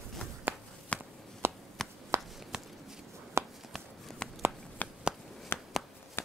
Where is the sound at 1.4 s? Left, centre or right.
Right.